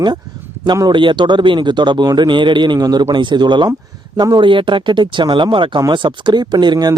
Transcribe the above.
நம்மளுடைய தொடர்பு எனக்கு தொடர்பு கொண்டு நேரடியாக நீங்கள் வந்து விற்பனை செய்து கொள்ளலாம். நம்மளுடைய டிராக்டர்டெக் சேனலை மறக்காமல் சப்ஸ்கிரைப் பண்ணிருங்க.